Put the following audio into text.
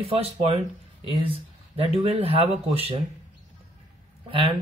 The first point is that you will have a question and